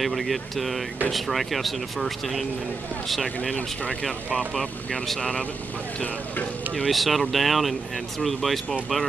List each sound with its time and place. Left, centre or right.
0.0 s speech: centre
4.6 s speech: centre
5.2 s speech: left
6.9 s speech: centre